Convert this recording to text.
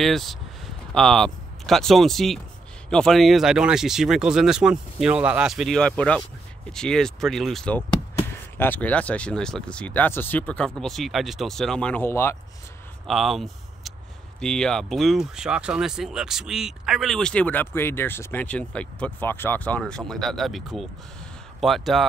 Is cut sewn seat. You know, funny thing is, I don't actually see wrinkles in this one. You know, that last video I put up, she is pretty loose though. That's great. That's actually a nice looking seat. That's a super comfortable seat. I just don't sit on mine a whole lot. The blue shocks on this thing look sweet. I really wish they would upgrade their suspension, like put Fox shocks on or something like that. That'd be cool. But